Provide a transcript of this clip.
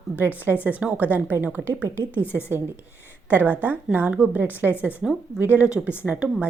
Bread స్లైసెస్ను ఒకదానిపైన ఒకటి పెట్టి తీసేసేయండి. తర్వాత 4 బ్రెడ్ స్లైసెస్ను వీడియోలో చూపిస్తున్నట్టు.